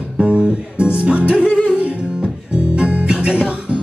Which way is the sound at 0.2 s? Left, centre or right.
Right.